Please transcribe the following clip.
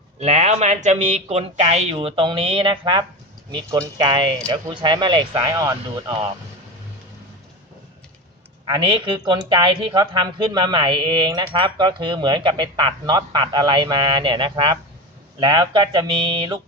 แล้วมันจะมีกลไกอยู่ตรงนี้นะครับ มีกลไก เดี๋ยวครูใช้แม่เหล็กสายอ่อนดูดออก อันนี้คือกลไกที่เขาทำขึ้นมาใหม่เองนะครับ ก็คือเหมือนกับไปตัดน็อตตัดอะไรมาเนี่ยนะครับ แล้วก็จะมีลูก